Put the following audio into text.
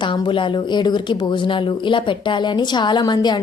తాంబూలాలు, ఏడుగురికి భోజనాలు ఇలా పెట్టాలి అని చాలా మంది.